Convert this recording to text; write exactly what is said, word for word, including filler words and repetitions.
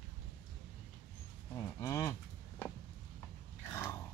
Ừ, ừ.